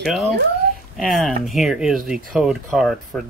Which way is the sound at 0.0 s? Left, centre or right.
Centre.